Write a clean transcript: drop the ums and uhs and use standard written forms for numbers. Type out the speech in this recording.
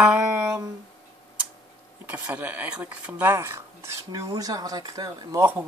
Ik heb verder eigenlijk vandaag, het is nu woensdag, wat heb ik gedaan? En morgen moet ik